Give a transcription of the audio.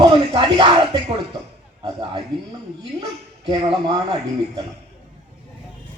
அவனுக்கு அதிகாரத்தை கொடுத்தோம். அது இன்னும் இன்னும் கேவலமான அடிமைத்தனம்.